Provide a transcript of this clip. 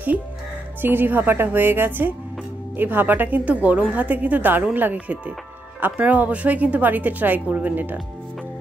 চিংড়ি ভাপাটা হয়ে গেছে। এই ভাপাটা কিন্তু গরম ভাতে কিন্তু দারুণ লাগে খেতে। আপনারা অবশ্যই কিন্তু বাড়িতে ট্রাই করবেন এটা।